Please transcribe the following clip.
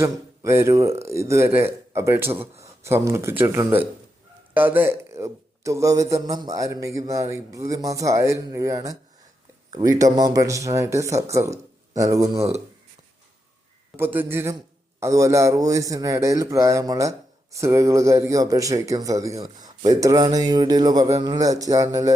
പേര് ഇതുവരെ അപേക്ഷ സമർപ്പിച്ചിട്ടുണ്ട്. അല്ലാതെ തുക വിതരണം ആരംഭിക്കുന്നതാണ്. പ്രതിമാസം 1000 രൂപയാണ് വീട്ടമ്മ പെൻഷനായിട്ട് സർക്കാർ നൽകുന്നത്. 35-നും അതുപോലെ 60 വയസ്സിനും ഇടയിൽ പ്രായമുള്ള സ്ത്രീകൾക്കായിരിക്കും അപേക്ഷ വയ്ക്കാൻ സാധിക്കുന്നത്. അപ്പോൾ ഇത്രയാണ് ഈ വീഡിയോയിൽ പറയാനുള്ള. ചാനൽ.